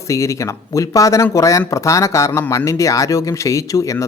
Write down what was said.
സ്വീകരിക്കണം. ഉൽപാദനം കുറയാൻ പ്രധാന കാരണം മണ്ണിന്റെ ആരോഗ്യം ക്ഷയിച്ചു.